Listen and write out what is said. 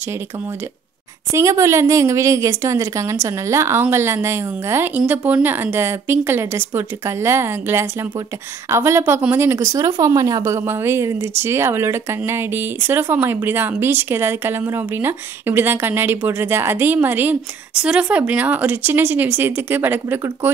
எடுக்கும் போது. சிங்கப்பூர்லேருந்து எங்கள் வீட்டுக்கு கெஸ்ட்டு வந்திருக்காங்கன்னு சொன்னல, அவங்கெல்லாம் தான் இவங்க. இந்த பொண்ணு அந்த pink colour dress போட்டிருக்கால, கிளாஸ்லாம் போட்டு, அவளை பார்க்கும்போது எனக்கு சுரஃபாமா ஞாபகமாகவே இருந்துச்சு. அவளோட கண்ணாடி, சுரஃபாமா இப்படி தான் பீச்சுக்கு ஏதாவது கிளம்புறோம் அப்படின்னா இப்படி தான் கண்ணாடி போடுறது. அதே மாதிரி சுரஃபா எப்படின்னா ஒரு சின்ன சின்ன விஷயத்துக்கு படக்கு படக்கு.